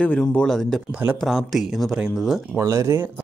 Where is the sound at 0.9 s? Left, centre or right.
Right.